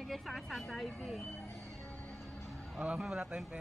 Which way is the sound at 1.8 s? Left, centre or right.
Left.